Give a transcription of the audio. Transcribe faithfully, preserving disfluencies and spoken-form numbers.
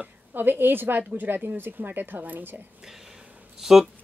હવે એ જ વાત ગુજરાતી મ્યુઝિક માટે થવાની છે. સો.